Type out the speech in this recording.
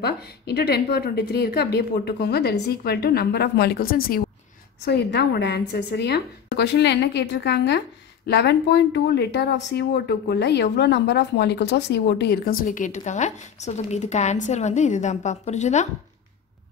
Into 10 power 23 இருக்குது, அப்படியே போட்டுக்கோங்க. That is equal to number of molecules in CO. So இதுதான் உங்களோட ஆன்சர், சரியா? கொஷனில் என்ன கேட்டிருக்காங்க? 11.2 litre of CO2க்குள்ளே எவ்வளோ number of molecules of CO2 இருக்குன்னு சொல்லி கேட்டிருக்காங்க. ஸோ இதுக்கு ஆன்சர் வந்து இதுதான்ப்பா. புரிஞ்சுதா?